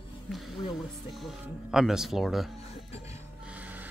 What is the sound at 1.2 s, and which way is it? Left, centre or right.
Speech, centre.